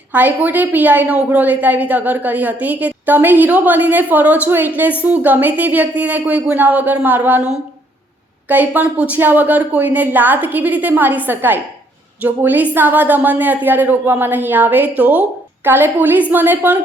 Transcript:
હાઈકોર્ટે પીઆઈનો ઉઘડો લેતા એવી ટગર કરી હતી કે તમે હીરો બનીને ફરો છો એટલે શું ગમે તે વ્યક્તિને કોઈ ગુના વગર મારવાનું? કંઈ પણ પૂછ્યા વગર કોઈને લાત કેવી રીતે મારી શકાય? જો પોલીસના આવા દમનને અત્યારે રોકવામાં નહીં આવે તો કાલે પોલીસ મને પણ